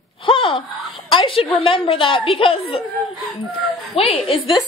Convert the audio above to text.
Huh. I should remember that because... Wait, is this